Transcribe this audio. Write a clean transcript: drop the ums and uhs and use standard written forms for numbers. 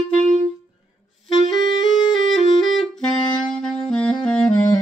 (no speech)